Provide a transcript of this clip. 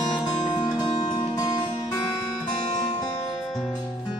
(no speech)